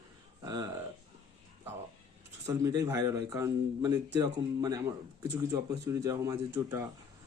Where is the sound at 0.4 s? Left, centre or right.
Centre.